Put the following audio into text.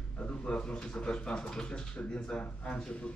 Aduc la cunoștință participanților proces că ședința a început.